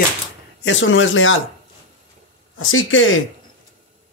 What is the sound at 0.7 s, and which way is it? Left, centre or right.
Speech, left.